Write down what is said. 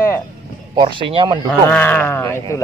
Porsinya mendukung. Nah, itulah.